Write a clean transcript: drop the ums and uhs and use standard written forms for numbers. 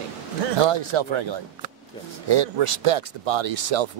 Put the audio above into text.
How you self-regulate. Yes. It respects the body's self.